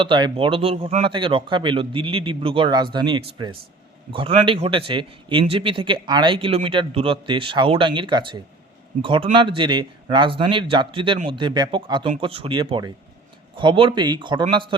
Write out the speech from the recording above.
তাই বড় দুর্ঘটনা থেকে রক্ষা পেল দিল্লি ডিব্রুগড় রাজধানী এক্সপ্রেস। ঘটনাটি ঘটেছে এনজেপি থেকে 2.5 কিলোমিটার দূরত্বে সাহুডাঙ্গির কাছে। ঘটনার জেরে রাজধানীর যাত্রীদের মধ্যে ব্যাপক আতঙ্ক ছড়িয়ে পড়ে। খবর পেয়েই ঘটনাস্থলে।